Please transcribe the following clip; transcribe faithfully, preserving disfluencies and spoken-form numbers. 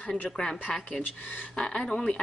hundred gram package. I, I'd only.